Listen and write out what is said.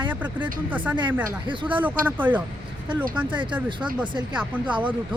या प्रक्रियेतून कसा न्याय मिळाला हे सुद्धा लोकांना कळलं तर लोकांचा याच्यावर विश्वास बसेल की आपण जो आवाज उठवतो.